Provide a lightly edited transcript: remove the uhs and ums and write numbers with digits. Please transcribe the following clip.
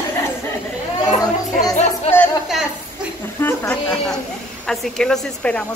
Somos unas expertas. Así que los esperamos.